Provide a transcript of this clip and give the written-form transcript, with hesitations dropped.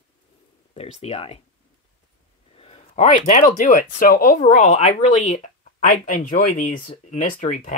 There's the eye. All right, that'll do it. So overall, I enjoy these mystery